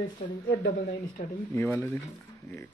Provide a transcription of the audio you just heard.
Starting 899 starting. ये वाला देखो।